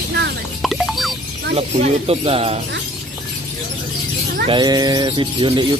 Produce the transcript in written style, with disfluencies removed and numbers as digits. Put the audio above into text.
Mlebu YouTube ta. Kayak video di.